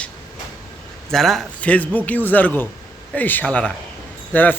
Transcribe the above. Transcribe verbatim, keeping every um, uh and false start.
যারা Facebook user গো, এই শালারা যারা।